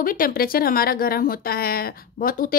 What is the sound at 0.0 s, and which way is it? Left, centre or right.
A woman's voice, left.